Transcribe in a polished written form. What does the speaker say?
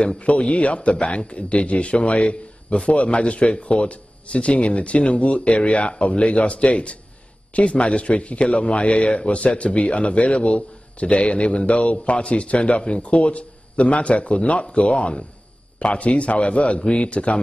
Employee of the bank, Deji Somoye, before a magistrate court sitting in the Tinubu area of Lagos State. Chief Magistrate Kikelomo Ayeye was said to be unavailable today, and even though parties turned up in court, the matter could not go on. Parties, however, agreed to come